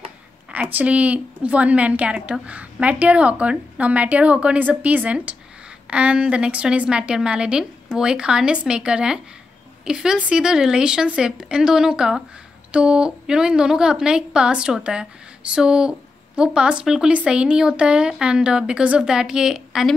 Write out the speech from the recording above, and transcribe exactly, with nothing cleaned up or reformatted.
Actually one man character, Matier Hawkern. Now Matier Hawkern is a peasant and the next one is Matier Maladin, वो एक harness maker हैं। If you'll see the relationship इन दोनों का, तो you know इन दोनों का अपना एक पास्ट होता है। सो, वो पास्ट बिल्कुल ही सही नहीं होता है and because of that ये एनिमी।